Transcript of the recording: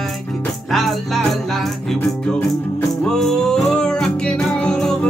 Like it. La la la, here we go. Whoa, rocking all over.